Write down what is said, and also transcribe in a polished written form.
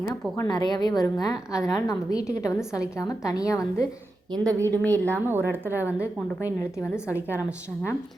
புகை நிறையாவே வருங்க. அதனால் நம்ம வீட்டுக்கிட்ட வந்து சலிக்காமல் தனியாக வந்து எந்த வீடுமே இல்லாமல் ஒரு இடத்துல வந்து கொண்டு போய் நிறுத்தி வந்து சலிக்க ஆரம்பிச்சிட்டாங்க.